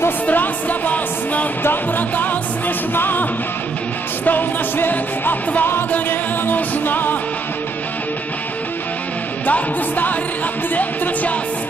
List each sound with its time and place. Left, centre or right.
0.3 s music: left
9.5 s music: left